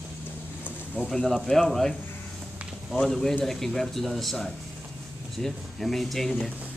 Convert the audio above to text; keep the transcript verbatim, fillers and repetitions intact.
Open the lapel, right? All the way that I can grab to the other side. See? And maintain the